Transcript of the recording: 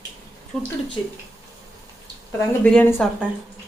சுட்டுடுச்சு. இப்போ தாங்க பிரியாணி சாப்பிட்டேன்.